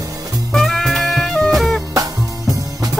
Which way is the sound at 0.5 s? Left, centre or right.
Centre.